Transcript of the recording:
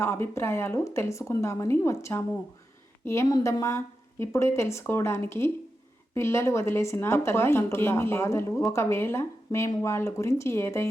అభిప్రాయాలు తెలుసుకుందామని వచ్చాము. ఏముందమ్మా ఇప్పుడే తెలుసుకోవడానికి? పిల్లలు వదిలేసిన తప్ప తల్లిదండ్రుల ఇంకేమీ లేదు. బాధలు. ఒకవేళ మేము వాళ్ళ గురించి ఏదైనా.